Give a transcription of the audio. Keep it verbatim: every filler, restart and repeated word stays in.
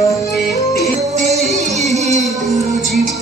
کیتی گرو جی۔